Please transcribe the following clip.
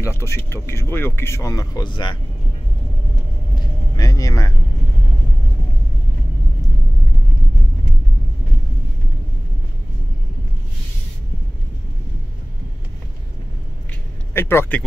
Illatosító kis golyók is vannak hozzá. Menjél már! Egy praktikus.